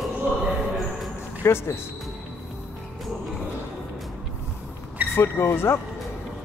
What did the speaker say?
Here's this. Foot goes up.